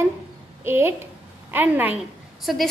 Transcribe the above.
8 and 9. So this